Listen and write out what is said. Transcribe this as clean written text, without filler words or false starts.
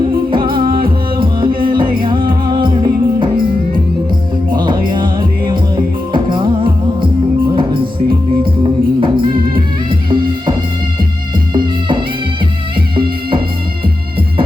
കാതമകലയാണെങ്കിലും മായാതെ മക്കാ മനസ്സിൽ നിൽക്കൂ.